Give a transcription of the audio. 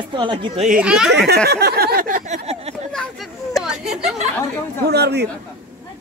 यस्तो वाला गीत है। कुन अर्को गीत?